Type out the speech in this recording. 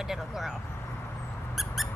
Little girl.